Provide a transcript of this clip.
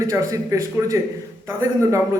Chargesheet পেশ করেছে, তাতে কিন্তু নাম।